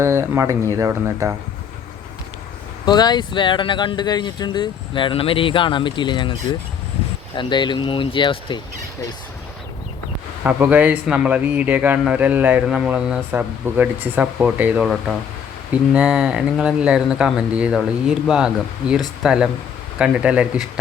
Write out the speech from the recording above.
മടങ്ങിയത് അവിടെ നിന്ന് കേട്ടോ. അപ്പോൾ ഗൈസ്, വേടനെ കണ്ടു കഴിഞ്ഞിട്ടുണ്ട്. വേടനെ മര്യാദ കാണാൻ പറ്റിയില്ല ഞങ്ങൾക്ക്. എന്തായാലും മൂഞ്ചിയ അവസ്ഥയായി ഗൈസ്. അപ്പോൾ ഗൈസ്, നമ്മളെ വീഡിയോ കാണുന്നവരെല്ലാവരും നമ്മളൊന്ന് സബ് കടിച്ച് സപ്പോർട്ട് ചെയ്തോളൂ കേട്ടോ. പിന്നെ നിങ്ങളെല്ലാവരും ഒന്ന് കമൻറ്റ് ചെയ്തോളൂ. ഈ ഒരു ഭാഗം, ഈ ഒരു സ്ഥലം കണ്ടിട്ട് എല്ലാവർക്കും ഇഷ്ടം.